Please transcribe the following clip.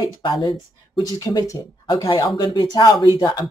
Balance, which is committing. Okay, I'm going to be a tarot reader and